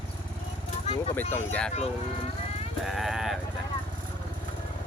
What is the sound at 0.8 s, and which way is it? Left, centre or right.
Vehicle, left.